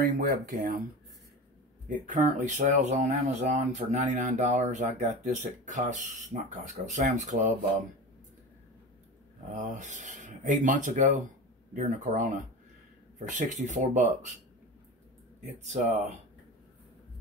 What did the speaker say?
Webcam. It currently sells on Amazon for $99. I got this at Sam's Club 8 months ago during the Corona for 64 bucks. It's